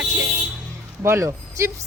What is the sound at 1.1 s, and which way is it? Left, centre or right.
Speech, right.